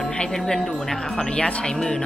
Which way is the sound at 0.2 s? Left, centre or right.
Centre.